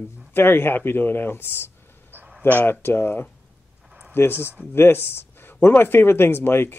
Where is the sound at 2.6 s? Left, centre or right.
Left.